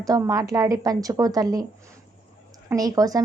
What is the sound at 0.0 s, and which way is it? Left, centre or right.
A woman's voice, centre.